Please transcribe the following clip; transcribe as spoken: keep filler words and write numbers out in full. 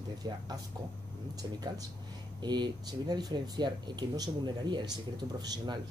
Sentencia AZCO Chemicals, eh, se viene a diferenciar que no se vulneraría el secreto profesional.